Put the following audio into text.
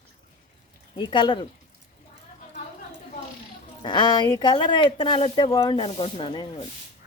ఈ కలరు, ఈ కలర్ విత్తనాలు వస్తే బాగుండు అనుకుంటున్నాను నేను కూడా.